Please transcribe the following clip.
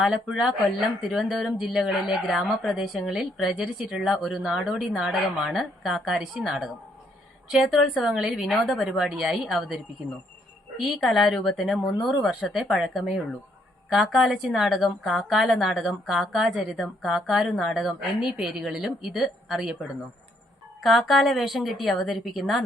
ആലപ്പുഴ, കൊല്ലം, തിരുവനന്തപുരം ജില്ലകളിലെ ഗ്രാമപ്രദേശങ്ങളിൽ പ്രചരിച്ചിട്ടുള്ള ഒരു നാടോടി നാടകമാണ് കാക്കാരശ്ശി നാടകം. ക്ഷേത്രോത്സവങ്ങളിൽ വിനോദ പരിപാടിയായി അവതരിപ്പിക്കുന്നു. ഈ കലാരൂപത്തിന് 300 വർഷത്തെ പഴക്കമേയുള്ളൂ. കാക്കാലച്ചി നാടകം, കാക്കാല നാടകം, കാക്കാചരിതം, കാക്കാരു നാടകം എന്നീ പേരുകളിലും ഇത് അറിയപ്പെടുന്നു. കാക്കാല വേഷം കെട്ടി അവതരിപ്പിക്കുന്ന